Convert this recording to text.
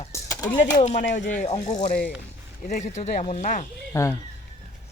এগুলো দিয়ে মানে ওই যে অঙ্ক করে, এদের ক্ষেত্রে তো এমন না। হ্যাঁ।